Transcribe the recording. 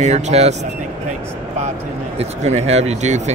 Test. I think it takes 5-10 minutes. It's going to have you do things.